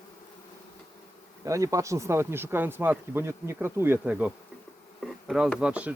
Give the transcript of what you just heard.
Ja nie patrząc nawet, nie szukając matki, bo nie kratuję tego. Raz, dwa, trzy,